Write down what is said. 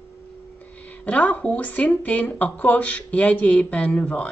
Rahu szintén a Kos jegyében van.